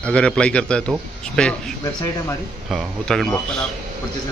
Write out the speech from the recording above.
अगर अप्लाई करता है तो उस पर वेबसाइट है हमारी। हाँ, उत्तराखंड बॉक्स। पर आप परचेज।